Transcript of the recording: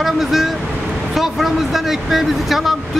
Paramızı, soframızdan ekmeğimizi çalan